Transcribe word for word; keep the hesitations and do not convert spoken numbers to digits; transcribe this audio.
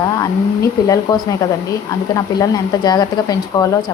అన్ని పిల్లల కోసమే కదండి. అందుకని ఆ పిల్లల్ని ఎంత జాగ్రత్తగా పెంచుకోవాలో.